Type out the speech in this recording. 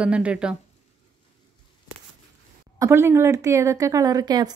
കേട്ടോ. അപ്പോൾ നിങ്ങളടുത്ത് ഏതൊക്കെ കളർ.